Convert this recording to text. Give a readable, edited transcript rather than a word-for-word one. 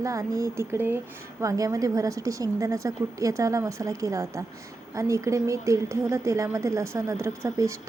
आणि तिकडे वांग्यामध्ये भरासाठी शेंगदाण्याचा कूट याचावाला मसाला केला होता. आणि इकडे मी तेल ठेवलं, तेलामध्ये लसण अद्रकचा पेस्ट.